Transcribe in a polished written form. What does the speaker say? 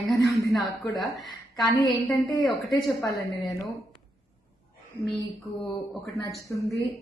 భయంగానే ఉంది నాకు కూడా. కానీ ఏంటంటే ఒకటే చెప్పాలండి నేను, మీకు ఒకటి నచ్చుతుంది.